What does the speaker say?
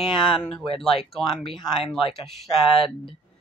Man who had like gone behind like a shed.